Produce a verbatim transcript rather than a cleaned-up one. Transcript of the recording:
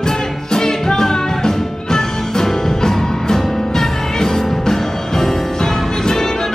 したい。